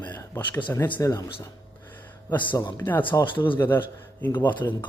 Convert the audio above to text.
Başqa sən heç nə eləmirsən. Vəssalam. Bir dənə çalışdığınız qədər inkubatorun.